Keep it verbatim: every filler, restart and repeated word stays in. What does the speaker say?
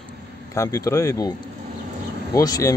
Kompyuteri bu. Bosch.